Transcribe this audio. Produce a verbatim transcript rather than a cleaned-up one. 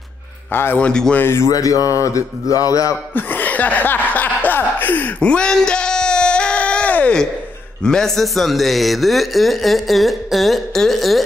All right, Wendy Wayne, you ready on uh, to log out? Wendy! Messy Sunday.